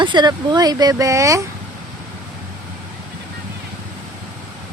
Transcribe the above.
Sarap buhay, bebe.